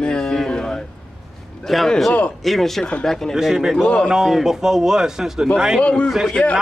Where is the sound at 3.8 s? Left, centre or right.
Left.